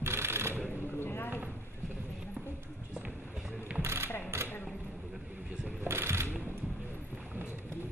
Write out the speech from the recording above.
Gennaro. Prego, prego.